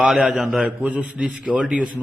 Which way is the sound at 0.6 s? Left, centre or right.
Right.